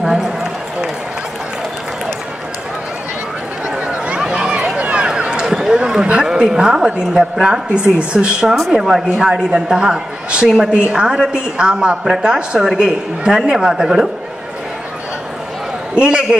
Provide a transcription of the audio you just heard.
ಭಕ್ತಿ ಭಾವದಿಂದ ಪ್ರಾರ್ಥಿಸಿ ಸುಶ್ರಾವ್ಯವಾಗಿ ಹಾಡಿದಂತಹ ಶ್ರೀಮತಿ ಆರತಿ ಆಮಾ ಪ್ರಕಾಶ್ ಅವರಿಗೆ ಧನ್ಯವಾದಗಳು. ಇಳೆಗೆ.